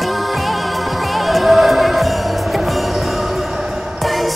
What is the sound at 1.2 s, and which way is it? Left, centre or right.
Music, centre.